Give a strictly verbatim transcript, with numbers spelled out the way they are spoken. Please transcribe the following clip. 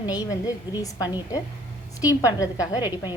நெய் வந்து க்ரீஸ் பண்ணிவிட்டு ஸ்டீம் பண்ணுறதுக்காக ரெடி பண்ணி.